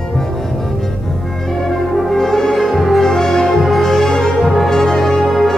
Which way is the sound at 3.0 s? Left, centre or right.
Centre.